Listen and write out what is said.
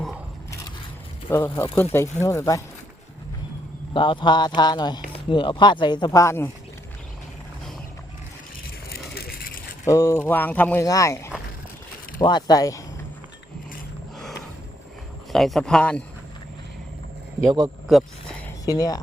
เออเอาขึ้นใส่นู่นไป ก็เอาทาหน่อยนี่เอาผ้าใส่สะพาน เออ วางทำง่ายๆวาดใส่สะพาน เดี๋ยวก็เกือบทีเนี้ย